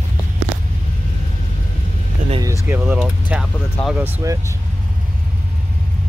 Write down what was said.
And then you just give a little tap of the toggle switch.